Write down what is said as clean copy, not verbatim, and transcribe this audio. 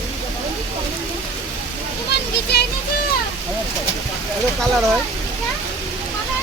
Colour হয়।